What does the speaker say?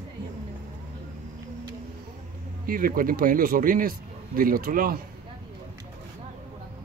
Y recuerden poner los orrines del otro lado.